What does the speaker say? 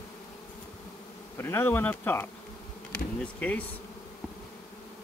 Put another one up top. In this case,